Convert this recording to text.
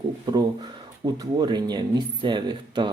Про утворення місцевих та